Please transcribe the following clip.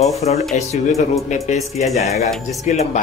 Off road SUV के रूप में पेश किया जाएगा, जिसकी लंबाई।